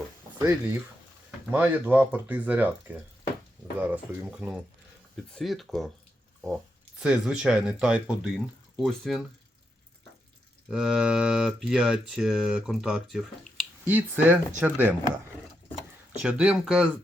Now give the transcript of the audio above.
Цей ліф має два порти зарядки. Зараз увімкну підсвітку. О, це звичайний Type 1. Ось він. 5 контактів. І це чадемка. Чадемка.